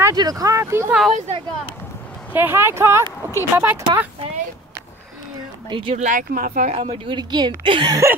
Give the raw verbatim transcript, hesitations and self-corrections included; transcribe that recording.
Hi to the car, people. Who is that guy? Say hi, car. Okay, bye-bye, car. Bye. Did you like my part? I'm gonna do it again.